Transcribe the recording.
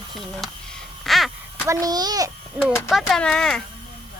ทีนึง อ่ะ วันนี้หนูก็จะมา